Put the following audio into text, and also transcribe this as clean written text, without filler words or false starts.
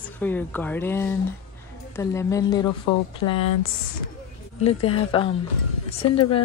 For your garden, the lemon little faux plants. Look, they have Cinderella.